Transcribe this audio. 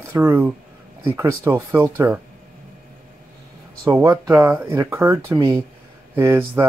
Through the crystal filter. So what it occurred to me is that